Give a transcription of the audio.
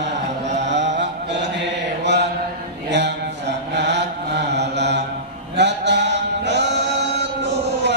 Malang ke hewan yang sangat malang datang ke.